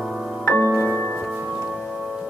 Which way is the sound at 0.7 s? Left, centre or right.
Right.